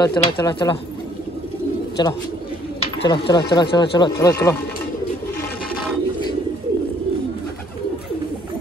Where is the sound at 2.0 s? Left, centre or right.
Centre.